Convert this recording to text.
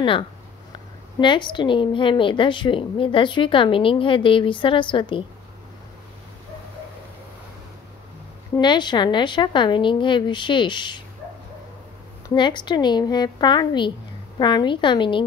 ना। Next name है मेधस्वी। मेधस्वी का मीनिंग है देवी सरस्वती। नैशा। नैशा का मीनिंग है विशेष। नेक्स्ट नेम है प्राणवी। प्राणवी का मीनिंग।